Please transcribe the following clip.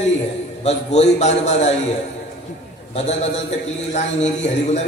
है, बस वही बार बार आई है, बदल बदल के पीली लाल नीली हरी गुलाबी।